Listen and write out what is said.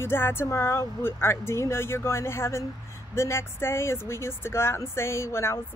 You die tomorrow, do you know you're going to heaven the next day? As we used to go out and say when I was